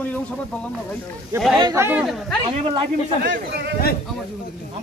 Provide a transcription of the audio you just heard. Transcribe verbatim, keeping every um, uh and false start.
আমি আমার লাইফে।